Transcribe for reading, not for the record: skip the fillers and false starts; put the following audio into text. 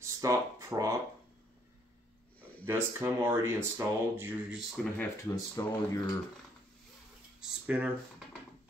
Stock prop does come already installed. You're just going to have to install your spinner.